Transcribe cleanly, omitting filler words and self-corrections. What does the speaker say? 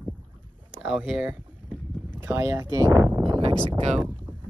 Out here kayaking in Mexico.